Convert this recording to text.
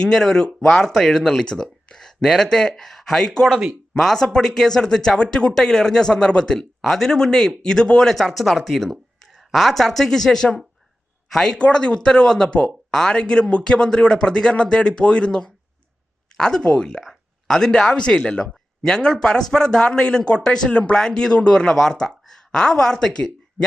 ഇങ്ങനെ ഒരു വാർത്ത എഴുന്നള്ളിച്ചത്. നേരത്തെ ഹൈക്കോടതി മാസപ്പടി കേസെടുത്ത് ചവറ്റുകുട്ടയിൽ എറിഞ്ഞ സന്ദർഭത്തിൽ അതിനു മുന്നേയും ഇതുപോലെ ചർച്ച നടത്തിയിരുന്നു. ആ ചർച്ചയ്ക്ക് ശേഷം ഹൈക്കോടതി ഉത്തരവ് വന്നപ്പോൾ ആരെങ്കിലും മുഖ്യമന്ത്രിയുടെ പ്രതികരണം തേടി പോയിരുന്നോ? അത് പോവില്ല, അതിൻ്റെ ആവശ്യമില്ലല്ലോ. ഞങ്ങൾ പരസ്പര ധാരണയിലും കൊട്ടേഷനിലും പ്ലാൻ ചെയ്തുകൊണ്ട് വരുന്ന വാർത്ത, ആ വാർത്തയ്ക്ക്.